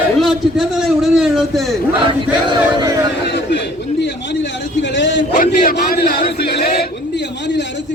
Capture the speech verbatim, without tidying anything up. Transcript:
உள்ளாட்சி தேர்தலை உடனே நடத்து. ஒன்றிய மாநில அரசுகளே, ஒன்றிய மாநில அரசுகளே, ஒன்றிய மாநில அரசு.